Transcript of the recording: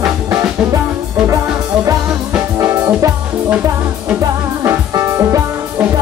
Oba, oba, oba, oba, oba, oba, oba, oba.